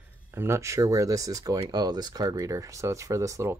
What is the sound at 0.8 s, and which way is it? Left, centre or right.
Speech, right.